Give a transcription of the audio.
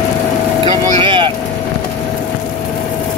Come look at that.